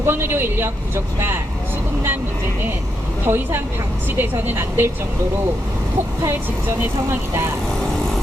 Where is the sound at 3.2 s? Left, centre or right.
Right.